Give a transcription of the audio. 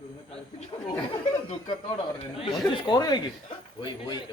ദുഃഖത്തോടെ പറഞ്ഞു. സ്കോർ ചോദിക്ക്. പോയി പോയി.